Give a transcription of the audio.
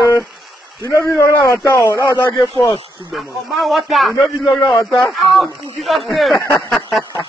You no fit lock that water oh, that water get force. Command water. You no fit lock that water. Out in Jesus' name.